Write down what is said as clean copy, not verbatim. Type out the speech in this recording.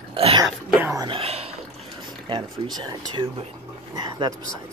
A half gallon of antifreeze in it too, but that's besides.